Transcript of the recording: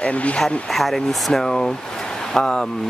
And we hadn't had any snow.